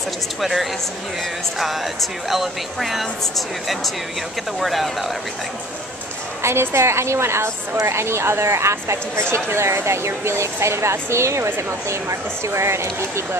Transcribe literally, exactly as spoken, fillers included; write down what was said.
Such as Twitter is used uh, to elevate brands to and to you know get the word out about everything. And is there anyone else or any other aspect in particular that you're really excited about seeing, or was it mostly Martha Stewart and B P Global?